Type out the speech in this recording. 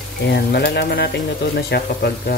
Ayan, malalaman natin luto na siya kapag